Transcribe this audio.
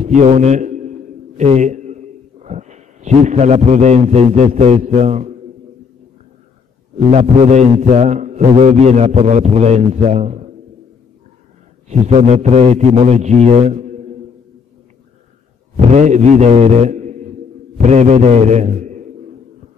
Questione è circa la prudenza in se stessa. La prudenza, da dove viene la parola prudenza? Ci sono tre etimologie: previdere, prevedere.